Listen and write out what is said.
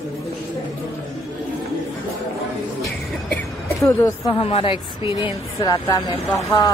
तो दोस्तों हमारा एक्सपीरियंस राता में बहुत।